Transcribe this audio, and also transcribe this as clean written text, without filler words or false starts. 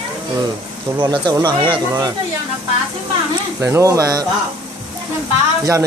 Tus hluas no txawj ua noj heev na tus hluas. Lwm hnub mas yog nws.